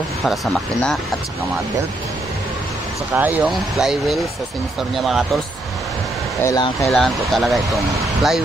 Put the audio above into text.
Para sa makina at saka mga belt. At saka yung flywheel sa sensor niya mga tools. Kailangan po talaga itong flywheel.